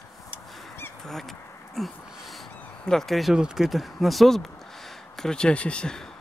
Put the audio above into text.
Так. Да, скорее всего, тут какой-то насос крутящийся.